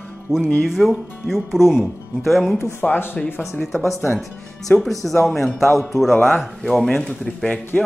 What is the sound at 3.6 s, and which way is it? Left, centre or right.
Speech, centre.